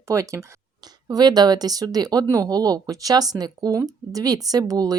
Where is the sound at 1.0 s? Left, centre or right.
Right.